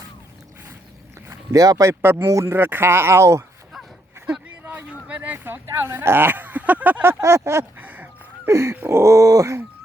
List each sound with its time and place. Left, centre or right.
1.3 s speech: right
5.0 s speech: centre; by 7.6 s right
7.8 s a sound: right
8.4 s speech: right